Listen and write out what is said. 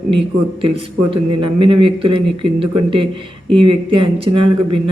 నీకు తెలిసిపోతుంది. నమ్మిన వ్యక్తులే నీకు, ఎందుకంటే ఈ వ్యక్తి అంచనాలకు భిన్నంగా.